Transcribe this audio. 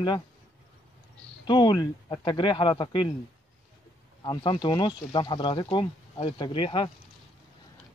طول التجريحة لا تقل عن سنتي ونص قدام حضراتكم. ادي التجريحة.